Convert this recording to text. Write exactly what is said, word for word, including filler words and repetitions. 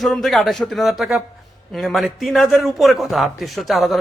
Showroom থেকে আঠাশশো তিন হাজার টাকা, মানে তিন হাজারের উপরে কথা, আটত্রিশশো চার হাজার।